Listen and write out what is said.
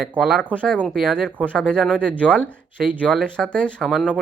কলার খোসা এবং পেঁয়াজের খোসা ভেজানো যে জল, সেই জলের সাথে সামান্য।